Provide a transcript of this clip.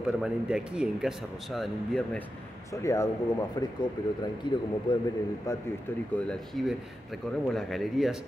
Permanente aquí en Casa Rosada en un viernes soleado, un poco más fresco, pero tranquilo, como pueden ver en el patio histórico del Aljibe. Recorremos las galerías.